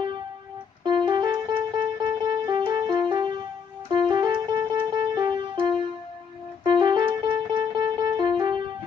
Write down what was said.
(no speech)